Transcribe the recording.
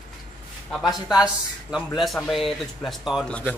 Kapasitas 16 sampai 17 ton. 17.